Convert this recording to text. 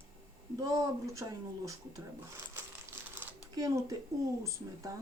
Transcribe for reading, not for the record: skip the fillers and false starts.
Добру чайну ложку треба вкинути у сметану.